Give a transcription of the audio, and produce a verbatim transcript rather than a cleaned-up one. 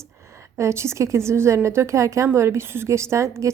Cheesecake'inizin üzerine dökerken böyle bir süzgeçten